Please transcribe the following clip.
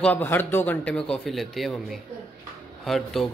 तो अब हर 2 घंटे में कॉफ़ी लेती है मम्मी, हर 2।